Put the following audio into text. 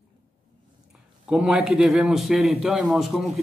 Como é que devemos ser então, irmãos? Como que